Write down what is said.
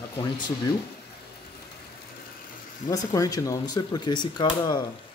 A corrente subiu. Não é essa corrente não, não sei porque esse cara.